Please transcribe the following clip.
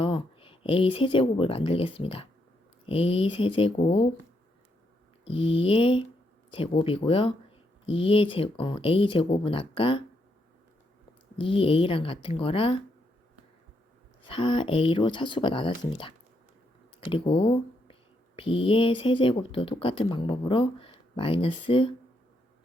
A 세제곱을 만들겠습니다. A 세제곱 2의 제곱이고요. A 제곱은 아까 2a랑 같은 거라 4a로 차수가 낮아집니다. 그리고 b의 세제곱도 똑같은 방법으로 마이너스.